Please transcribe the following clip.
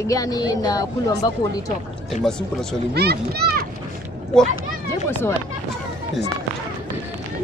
Gani na kule ambako ulitoka? Masi, kuna swali mingi. Jibu swali.